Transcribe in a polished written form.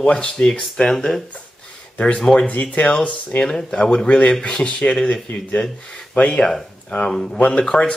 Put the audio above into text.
Watch the extended. There's more details in it. I would really appreciate it if you did. But yeah, when the cards